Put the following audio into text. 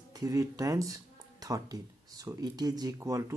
3 times 13. So it is equal to.